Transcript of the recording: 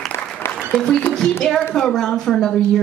If we could keep Erica around for another year.